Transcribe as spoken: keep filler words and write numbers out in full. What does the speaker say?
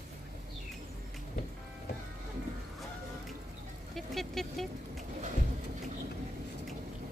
Tit, tit, tit, tit.